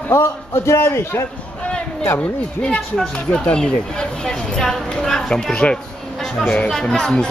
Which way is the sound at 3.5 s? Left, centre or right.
Centre.